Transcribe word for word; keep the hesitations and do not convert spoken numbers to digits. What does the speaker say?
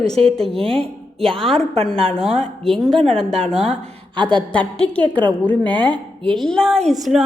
விஷயத்தையும் யார் பண்ணாலும் எங்கே நடந்தாலும் அதை தட்டி கேட்குற உரிமை எல்லா இஸ்லாம்.